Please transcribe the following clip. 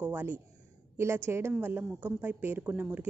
ఇలా చేయడం వల్ల ముఖంపై పేరుకున్న మురికి.